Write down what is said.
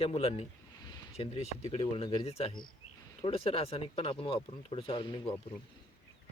त्या मुलांनी सेंद्रिय शेतीकडे वळणं गरजेचं आहे. थोडंसं रासायनिक पण आपण वापरून, थोडंसं ऑर्गॅनिक वापरून.